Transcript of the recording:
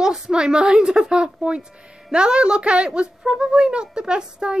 Lost my mind at that point. Now that I look at it, it was probably not the best idea.